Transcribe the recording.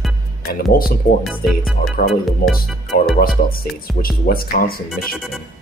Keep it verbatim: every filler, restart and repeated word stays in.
And the most important states are probably the most are the Rust Belt states, which is Wisconsin, Michigan.